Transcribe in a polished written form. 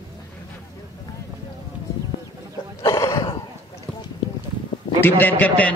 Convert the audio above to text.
Tim dan kapten.